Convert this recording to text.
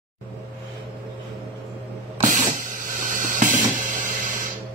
(no speech)